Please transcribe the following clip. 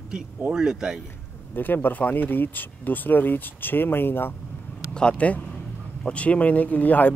मिट्टी ओढ़ लेता है ये। देखें, बर्फानी रीछ दूसरे रीछ 6 महीना खाते हैं और 6 महीने के लिए।